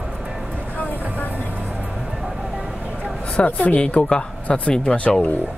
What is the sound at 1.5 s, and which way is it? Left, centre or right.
Music, right.